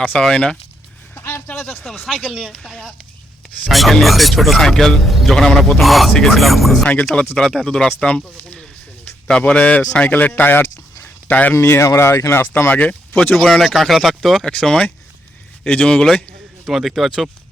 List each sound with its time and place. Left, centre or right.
0.2 s a man's voice: centre
1.1 s a sound: left
1.5 s speech: centre
2.0 s speech: left
2.3 s a man's voice: centre
5.8 s speech: centre
7.3 s a man's voice: centre
9.2 s speech: left
11.0 s a sound: left
11.5 s speech: left
12.7 s speech: left
13.3 s speech: centre
14.5 s a man's voice: centre
16.6 s speech: centre